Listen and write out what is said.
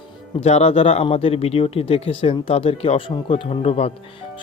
যারা যারা আমাদের ভিডিওটি দেখেছেন তাদেরকে অসংখ্য ধন্যবাদ।